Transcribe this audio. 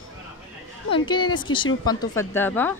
المهم كاينين ناس كيشريو بانطوفات دابا.